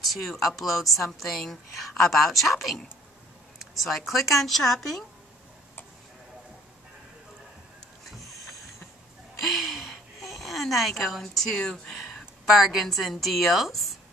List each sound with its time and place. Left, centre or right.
0.1 s a woman's voice: centre
3.8 s a woman's voice: centre
9.4 s a sound: centre
10.3 s speech: centre
12.0 s speech: centre